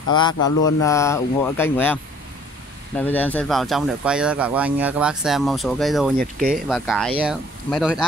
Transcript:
Các bác đã luôn ủng hộ kênh của em. Đây, bây giờ em sẽ vào trong để quay cho tất cả các anh các bác xem một số cái đồ nhiệt kế và cái máy đo huyết áp.